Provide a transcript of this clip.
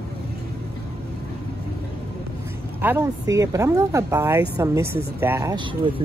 I don't see it, but I'm gonna buy some Mrs. Dash with